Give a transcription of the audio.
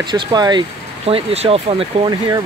Just by planting yourself on the corner here.